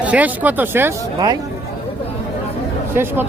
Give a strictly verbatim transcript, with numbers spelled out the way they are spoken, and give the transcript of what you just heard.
শেষ কত? শেষ ভাই, শেষ কত?